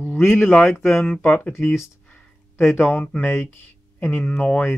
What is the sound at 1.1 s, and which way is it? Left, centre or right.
Speech, centre.